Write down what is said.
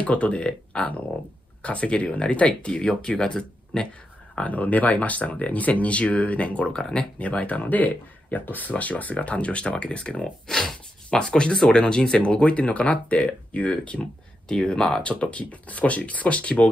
ことで、稼げるようになりたいっていう欲求がずっとね、芽生えましたので、2020年頃からね、芽生えたので、やっとスワシワスが誕生したわけですけども。まあ少しずつ俺の人生も動いてんのかなっていう、まあちょっと少し希望。